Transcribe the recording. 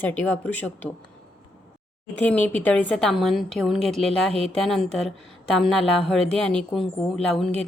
साठी वापरू शकतो. इथे मी पितळीचं ताम्हण ठेवून घेतलेलं आहे. त्यानंतर ताम्हणाला हळदी आणि कुंकू लावून घेत.